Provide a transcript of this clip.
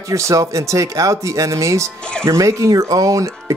Yourself and take out the enemies. You're making your own.